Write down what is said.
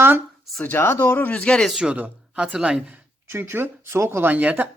Sıcağa doğru rüzgar esiyordu. Hatırlayın. Çünkü soğuk olan yerde